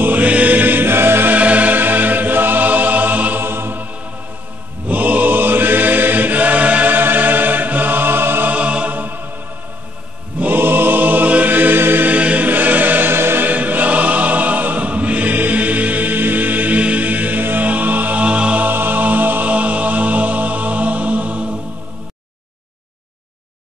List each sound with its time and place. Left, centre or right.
0.0 s music: right
3.4 s music: right
4.8 s mantra: right
8.5 s music: right
10.4 s choir: right
13.5 s choir: right
18.7 s music: right